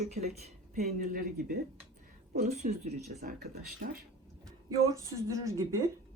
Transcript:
Çökelek peynirleri gibi bunu süzdüreceğiz arkadaşlar. Yoğurt süzdürür gibi.